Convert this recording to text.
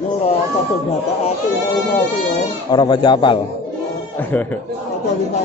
Ora padha gatekake ngono ya. Ora baca hafal. Padha.